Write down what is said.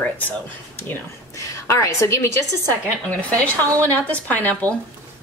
It, so, you know. All right, so give me just a second. I'm gonna finish hollowing out this pineapple.